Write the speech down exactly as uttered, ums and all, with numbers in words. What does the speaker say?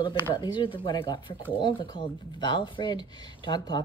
Little bit about these are the, what I got for Cole. They're called Valfrid Dog Paw.